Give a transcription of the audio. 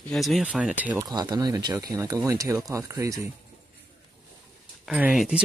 You guys, we need to find a tablecloth. I'm not even joking. Like, I'm going tablecloth crazy. Alright, these